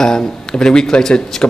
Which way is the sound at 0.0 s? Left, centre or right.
Centre.